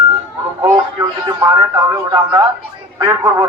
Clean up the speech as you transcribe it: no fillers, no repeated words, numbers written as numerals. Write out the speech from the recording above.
কোনো কোপ কেউ যদি মারে তাহলে ওটা আমরা বের করবো।